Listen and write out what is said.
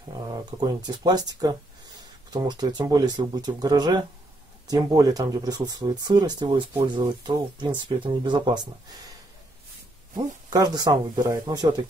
какой-нибудь из пластика, потому что, тем более, если вы будете в гараже, тем более там, где присутствует сырость, его использовать, то, в принципе, это небезопасно. Ну, каждый сам выбирает, но все-таки.